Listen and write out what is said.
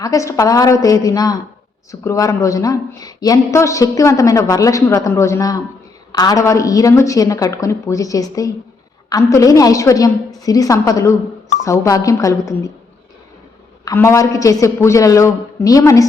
August 16వ తేదీన శుక్రవారం రోజున ఎంతో శక్తివంతమైన వరలక్ష్మి వ్రతం రోజున ఆడవారు ఈ రంగు చీరను కట్టుకొని పూజ చేస్తే అంతులేని ఐశ్వర్యం, సిరి సంపదలు, సౌభాగ్యం కలుగుతుంది. అమ్మవారికి చేసే పూజలలో నియమ.